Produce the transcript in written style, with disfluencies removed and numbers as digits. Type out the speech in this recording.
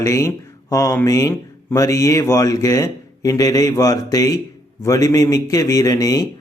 ஆமேன். மரியே வாழ்க என்ற இறை வார்த்தை. வலிமை மிக்க வீரனே.